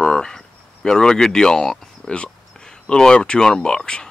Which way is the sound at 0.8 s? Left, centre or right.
Centre.